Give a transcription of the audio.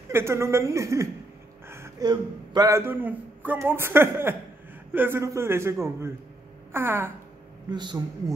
Mettons-nous même nus. Et baladons-nous. Comment on fait? Laissez-nous faire les choses qu'on veut. Ah, nous sommes où?